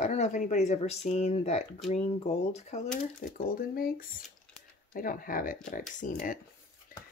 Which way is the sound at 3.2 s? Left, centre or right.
Left.